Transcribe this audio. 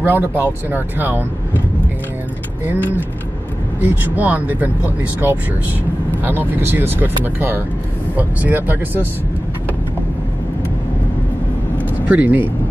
Roundabouts in our town, and in each one they've been putting these sculptures. I don't know if you can see this good from the car, but see that Pegasus? It's pretty neat.